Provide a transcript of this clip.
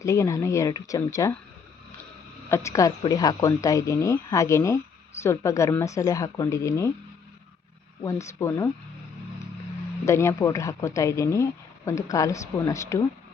ಮೊದಲಿಗೆ ನಾನು 2 ಚಮಚ ಅಚ್ಚ ಖಾರದ ಪುಡಿ ಹಾಕ್ಕೊತಾ ಇದ್ದೀನಿ. ಹಾಗೆಯೇ ಸ್ವಲ್ಪ ಗರಂ ಮಸಾಲೆ ಹಾಕ್ಕೊಂಡಿದ್ದೀನಿ. 1 ಸ್ಪೂನು ಧನಿಯಾ ಪೌಡ್ರ್ ಹಾಕ್ಕೋತಾ ಇದ್ದೀನಿ. ಒಂದು ಕಾಲು ಸ್ಪೂನಷ್ಟು.